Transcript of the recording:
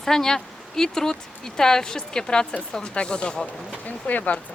Cenię i trud, i te wszystkie prace są tego dowodem. Dziękuję bardzo.